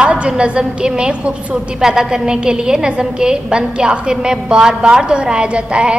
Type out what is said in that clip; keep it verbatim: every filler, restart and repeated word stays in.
जो नज़म के में खूबसूरती पैदा करने के लिए नज़म के बंद के आखिर में बार बार दोहराया जाता है।